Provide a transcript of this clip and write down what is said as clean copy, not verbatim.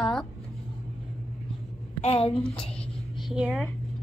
Up and here.